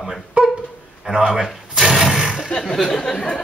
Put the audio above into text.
Went boop, and I went.